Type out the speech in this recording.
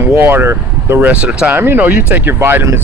Water the rest of the time. You know, you take your vitamins.